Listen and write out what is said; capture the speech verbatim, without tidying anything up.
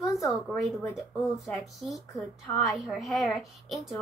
Rapunzel agreed with the wolf that he could tie her hair into.